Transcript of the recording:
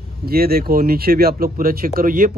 ये देखो नीचे भी आप लोग पूरा चेक करो, ये।